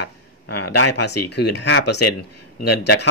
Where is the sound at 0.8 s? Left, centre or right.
Left.